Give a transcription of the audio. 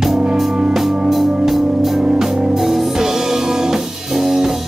So.